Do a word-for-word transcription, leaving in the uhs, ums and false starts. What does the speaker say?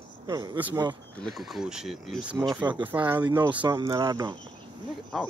Oh, this mother, The liquid cool shit. This motherfucker finally knows something that I don't. Nigga, oh.